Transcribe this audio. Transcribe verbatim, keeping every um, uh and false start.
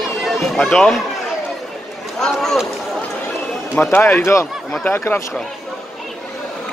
אדום? מתי, עידו? מתי הקרב שלך?